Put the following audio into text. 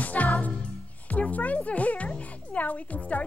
Stop. Your friends are here. Now we can start.